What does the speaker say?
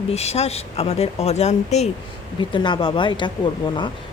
বিশ্বাস আমাদের অজান্তেই ভিতর, না বাবা এটা করব না।